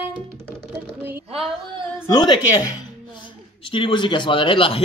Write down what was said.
Ludek je! Štiri muzike sva naredila.